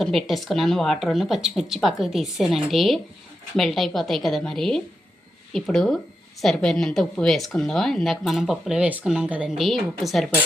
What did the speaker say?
పెట్టేసుకున్నాను. వాటర్ను పచ్చిమిర్చి పక్కకు తీసానండి, మెల్ట్ అయిపోతాయి కదా మరి. ఇప్పుడు సరిపోయినంత ఉప్పు వేసుకుందాం. ఇందాక మనం పప్పులో వేసుకున్నాం కదండి, ఉప్పు సరిపోతుంది.